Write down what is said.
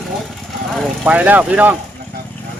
โอ้ไปแล้วพี่น้อง นะครับ